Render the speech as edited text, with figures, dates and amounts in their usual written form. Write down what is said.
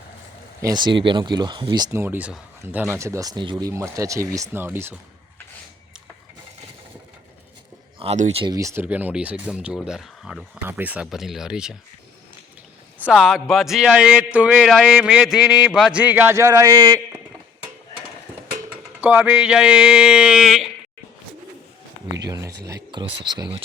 80 રૂપિયાનો કિલો, 20નું 250. ધાણા છે 10ની જોડી. મરચાં છે 20ના 250. આદુ છે 20 રૂપિયાનું 250. એકદમ જોરદાર આડું. આપણી શાકભાજીની લારી છે. શાકભાજી આઈ, તુવેર આઈ, મેથીની ભાજી, ગાજર આઈ, કોબીજ આઈ. વિડીયોને લાઈક કરો, સબસ્ક્રાઈબ કરો.